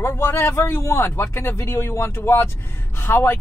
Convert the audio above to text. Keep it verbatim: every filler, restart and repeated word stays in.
Or whatever you want, what kind of video you want to watch, how I.